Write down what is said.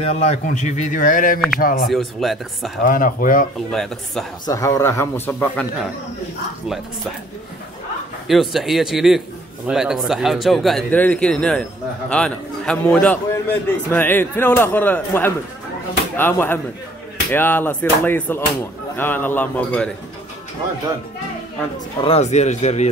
يلا يكون شي فيديو عالمي ان شاء الله. سي يوسف الله يعطيك الصحة. أنا خويا الله يعطيك الصحة. الصحة والراحة مسبقا. الله يعطيك الصحة. يوسف تحياتي ليك، الله يعطيك الصحة انت وكاع الدراري اللي كاين هنايا. أنا حموده، إسماعيل، فين هو الآخر؟ محمد. محمد، يلا سير الله يسر الأمور. أنا اللهم بارك. انت الراس ديال اش دار لي.